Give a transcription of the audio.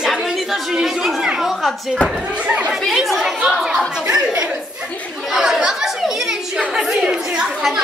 Ja, maar niet als je hier zo voor gaat zitten. Wat als je hierin zo?